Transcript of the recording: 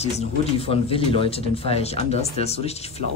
Diesen Hoodie von Willi, Leute, den feiere ich anders. Der ist so richtig flauschig.